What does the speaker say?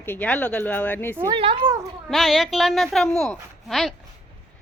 કે હાલો ગલું આવે નીચે. ના, એકલા નથી રમવું. હાલ.